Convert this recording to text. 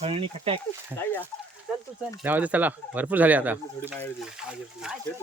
जाऊ दे, चला, भरपूर झाले आता.